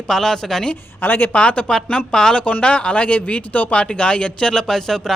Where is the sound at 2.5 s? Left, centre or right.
Left.